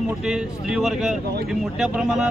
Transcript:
मोठे स्त्रीवर्ग हे मोठ्या प्रमाणात.